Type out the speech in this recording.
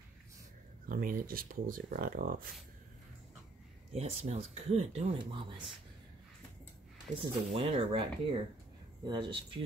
I mean, it just pulls it right off. Yeah, it smells good, don't it, mamas? This is a winner right here. And I just few.